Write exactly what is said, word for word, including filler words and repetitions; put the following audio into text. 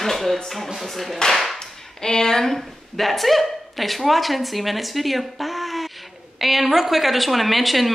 Milk Duds. I don't know if I said that. And that's it. Thanks for watching. See you in my next video. Bye. And real quick, I just want to mention